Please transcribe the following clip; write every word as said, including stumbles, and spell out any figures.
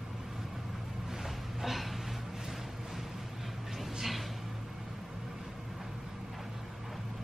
Right.